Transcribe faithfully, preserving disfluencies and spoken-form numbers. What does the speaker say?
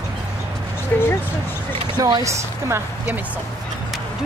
Nice. Come on, give me some.